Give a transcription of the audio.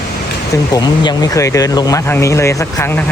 ซึ่งผมยังไม่เคยเดินลงมาทางนี้เลยสักครั้งนะครั